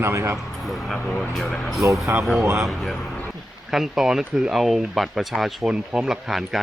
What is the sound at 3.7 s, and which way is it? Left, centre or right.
Speech, centre.